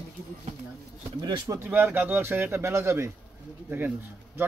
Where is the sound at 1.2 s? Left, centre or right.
Right.